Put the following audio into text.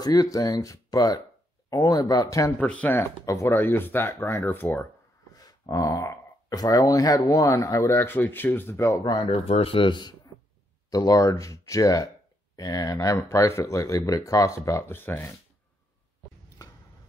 A few things, but only about 10% of what I use that grinder for. If I only had one, I would actually choose the belt grinder versus the large jet. And I haven't priced it lately, but it costs about the same.